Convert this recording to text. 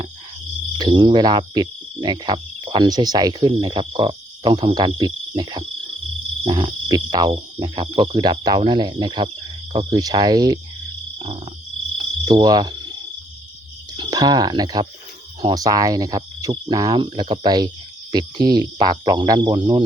ถึงเวลาปิดนะครับควันใสๆขึ้นนะครับ ก็ต้องทำการปิดนะครับ นะฮะปิดเตานะครับ ก็คือดับเตานั่นแหละนะครับ ก็คือใช้ ตัว ผ้านะครับห่อทรายนะครับ ชุบน้ำแล้วก็ไปปิดที่ปากปล่องด้านบนนู่น